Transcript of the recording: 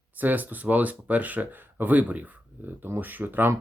Це стосувалось, по-перше, виборів, тому що Трамп